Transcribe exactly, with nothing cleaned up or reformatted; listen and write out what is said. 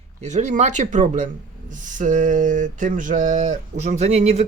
Jeżeli macie problem z tym, że urządzenie nie